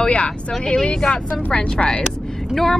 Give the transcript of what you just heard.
Oh yeah, so Haley got some French fries. Normally